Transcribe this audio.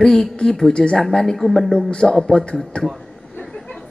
Riki bojo sampean iku menungso apa dudu?